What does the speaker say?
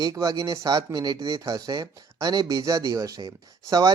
1:07 થશે અને બીજા દિવસે સવારે.